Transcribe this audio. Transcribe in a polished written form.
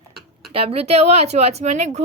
ডাব্লুতে watch, watch মানে।